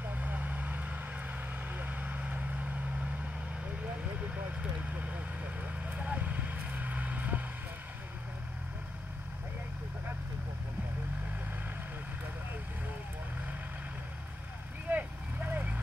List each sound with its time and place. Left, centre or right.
0.0 s vehicle: right
5.0 s vehicle: right
14.9 s vehicle: right